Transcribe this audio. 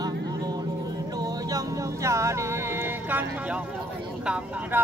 Một đua dâm cha đi canh dòng khẳng.